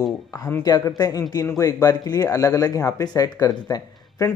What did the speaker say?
हम क्या करते हैं, इन तीनों को एक बार के लिए अलग अलग यहाँ पे सेट कर देते हैं। फ्रेंड्स।